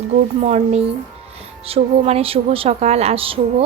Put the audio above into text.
Good morning, শুভ সকাল আর শুভ।